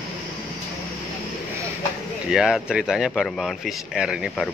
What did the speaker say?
Dia ceritanya baru bangun Fish Air, ini baru.